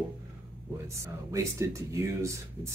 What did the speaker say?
was wasted to use.